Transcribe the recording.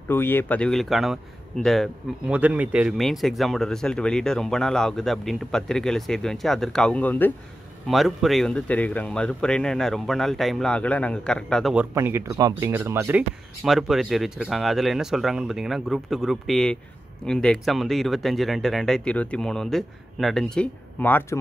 2A பதவிகளுக்கான இந்த முதன்மை தேர்வு மெயின்ஸ் எக்ஸாமோட ரிசல்ட் வெளியிட ரொம்ப நாள் ஆகுது அப்படின்ட்டு பத்திரிகையில் செய்தி வந்துச்சு. அதற்கு அவங்க வந்து மறுப்புரை வந்து தெரிவிக்கிறாங்க. மறுப்புரைன்னு என்ன, ரொம்ப நாள் டைம்லாம் ஆகலை, நாங்கள் கரெக்டாக தான் ஒர்க் பண்ணிக்கிட்டு இருக்கோம் அப்படிங்கிறது மாதிரி மறுப்புரை தெரிவிச்சிருக்காங்க. அதில் என்ன சொல்கிறாங்கன்னு பார்த்தீங்கன்னா, group 2 group 2A இந்த எக்ஸாம் வந்து 25/2/2023 வந்து நடந்துச்சு. மார்ச்.